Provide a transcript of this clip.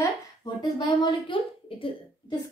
What is biomolecule? It is